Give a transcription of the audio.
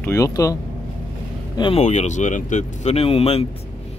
Toyota. Не мога да ги разберем. Те в един момент.